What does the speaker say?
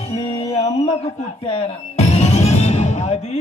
నీ అమ్మకు పుట్టానా? అది.